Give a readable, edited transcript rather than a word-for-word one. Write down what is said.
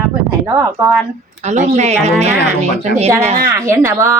เพิ่นให้รอก่อน เอาลงได้ค่ะแม่ บัดนี้เพิ่นเห็นแล้ว พิจารณาเห็นน่ะบ่